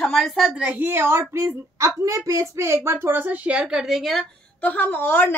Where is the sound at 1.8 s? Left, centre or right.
Right.